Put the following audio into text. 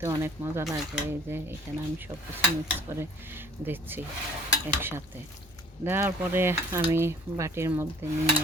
অনেক মজা লাগে। এই যে এখানে আমি সব কিছু মিক্স করে দিচ্ছি একসাথে। দেওয়ার পরে আমি বাটির মধ্যে নিয়ে।